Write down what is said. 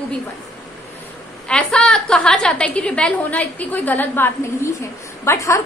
be wife. ऐसा कहा जाता है कि रिबेल होना इतनी कोई गलत बात नहीं है, बट हर